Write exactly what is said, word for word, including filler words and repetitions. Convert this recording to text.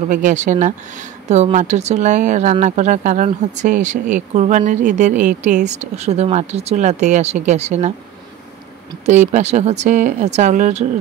গ্যাসে না। তো মাটির চুলায় রান্না করার কারণ হচ্ছে এই কুরবানির ঈদের এই টেস্ট শুধু মাটির চুলাতেই আসে, গ্যাসে না। তো এই পাশে হচ্ছে চাউলের।